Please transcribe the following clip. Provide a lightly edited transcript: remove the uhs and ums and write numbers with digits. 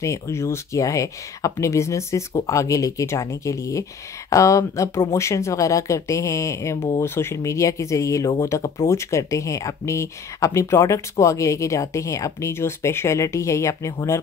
ने यूज़ किया है अपने बिजनेसेस को आगे लेके जाने के लिए। प्रमोशंस वगैरह करते हैं, वो सोशल मीडिया के ज़रिए लोगों तक अप्रोच करते हैं, अपनी अपनी प्रोडक्ट्स को आगे लेके जाते हैं, अपनी जो स्पेशलिटी है या अपने हुनर।